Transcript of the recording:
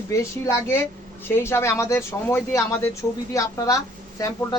বেশি লাগে সেই হিসাবে আমাদের সময় দিয়ে, আমাদের ছবি দিয়ে আপনারা স্যাম্পলটা।